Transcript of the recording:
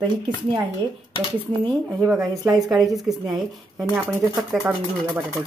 तर ही किसणी आहे, त्या किसणीने हे बघा, हे स्लाइस काढायचीच किसणी आहे, ह्याने आपण इथे चकत्या काढून घेऊया बटाट्याच्या.